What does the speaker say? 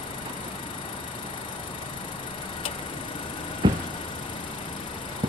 (no speech)